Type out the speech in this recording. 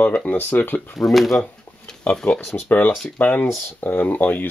And the circlip remover. I've got some spare elastic bands. I use